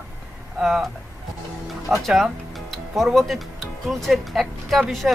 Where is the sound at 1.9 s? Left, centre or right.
Right.